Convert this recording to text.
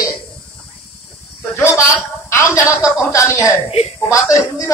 तो जो बात आम जनता तक पहुंचानी है वो बातें हिंदी में।